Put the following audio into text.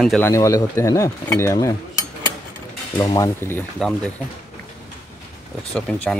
चलाने वाले होते हैं ना इंडिया में, लोहमान के लिए। दाम देखें 195।